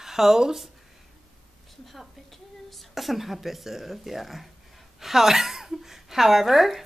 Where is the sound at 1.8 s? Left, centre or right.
Centre.